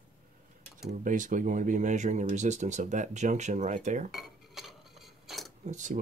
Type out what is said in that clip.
So we're basically going to be measuring the resistance of that junction right there. Let's see what